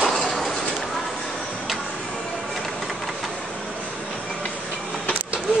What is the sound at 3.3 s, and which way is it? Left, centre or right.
Vehicle, centre.